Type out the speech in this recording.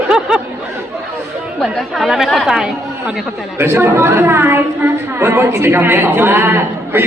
เหมือนจะใช่ ตอนแรกไม่เข้าใจ ตอนนี้เข้าใจแล้ว แล้วฉันบอกว่า ไลฟ์นะคะ ว่ากิจกรรมเนี้ยที่มันไม่